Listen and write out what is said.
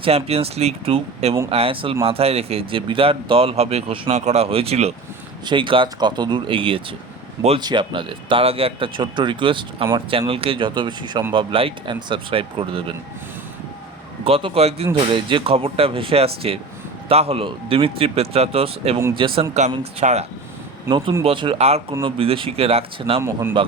Champions league 2 এবং ISL মাথায় রেখে যে বিরাট দল হবে ঘোষণা করা হয়েছিল, সেই কাজ কতদূর এগিয়েছে বলছি আপনাদের। তার আগে একটা ছোট্ট রিকোয়েস্ট, আমার চ্যানেলকে যত বেশি সম্ভব like and subscribe করে দেবেন। গত কয়েকদিন ধরে যে খবরটা ভেসে আসছে তা হলো, দিমিত্রি পেত্রাতোস এবং জেসন কামিংস ছাড়া নতুন বছর আর কোনো বিদেশিকে রাখছে না মোহনবাগান।